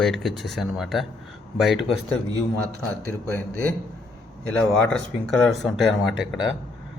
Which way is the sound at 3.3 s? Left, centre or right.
Centre.